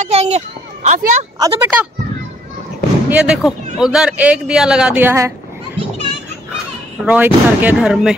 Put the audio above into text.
आएंगे। आफिया आ जाओ बेटा। ये देखो उधर एक दिया लगा दिया है रोहित सर के घर में।